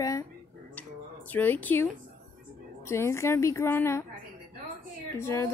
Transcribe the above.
It's really cute. So he's gonna be grown up. These are the